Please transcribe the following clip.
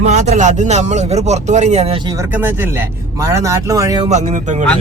മാത്രല്ല, അത് നമ്മൾ ഇവർ പുറത്ത് പറയുന്നതാണ്. പക്ഷെ ഇവർക്കെന്ന് വെച്ചല്ലേ, മഴ നാട്ടില് മഴയാകുമ്പോ അങ്ങ് നിർത്തം.